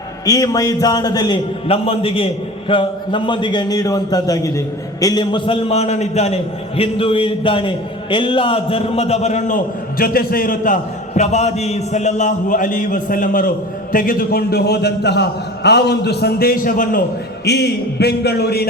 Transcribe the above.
ಈ ಮೈದಾನದಲ್ಲಿ ನಮ್ಮೊಂದಿಗೆ ನೀಡುವಂಥದ್ದಾಗಿದೆ. ಇಲ್ಲಿ ಮುಸಲ್ಮಾನನಿದ್ದಾನೆ, ಹಿಂದೂ ಇದ್ದಾನೆ, ಎಲ್ಲ ಧರ್ಮದವರನ್ನು ಜೊತೆ ಸೇರುತ್ತಾ ಪ್ರವಾದಿ ಸಲ್ಲಲ್ಲಾಹು ಅಲೈಹಿ ವಸಲ್ಲಮರು ತೆಗೆದುಕೊಂಡು ಹೋದಂತಹ ಆ ಒಂದು ಸಂದೇಶವನ್ನು ಈ ಬೆಂಗಳೂರಿನ.